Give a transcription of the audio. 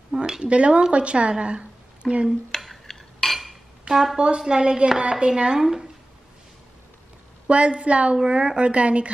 Dalawang kutsara. Yun. Tapos, lalagyan natin ng wildflower organic.